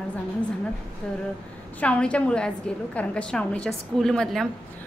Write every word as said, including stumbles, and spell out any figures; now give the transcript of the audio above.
जाणार जाणार. तर श्रावणीच्यामुळे आज गेलो, कारण का श्रावणीच्या स्कूलमधल्या.